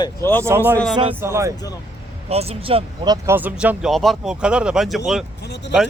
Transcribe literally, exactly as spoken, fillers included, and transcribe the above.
Gol atmamasına rağmen Salay sen- Salay. Kazımcan, Murat Kazımcan diyor. Abartma o kadar da bence bu ben.